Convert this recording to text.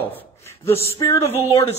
The Spirit of the Lord is